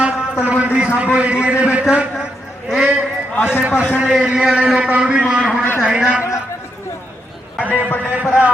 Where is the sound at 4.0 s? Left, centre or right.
Centre.